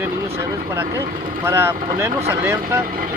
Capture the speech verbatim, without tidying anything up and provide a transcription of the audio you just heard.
Niños Héroes. ¿Para qué? Para ponernos alerta.